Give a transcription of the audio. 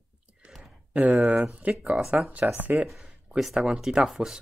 Che cosa? Cioè, se questa quantità fosse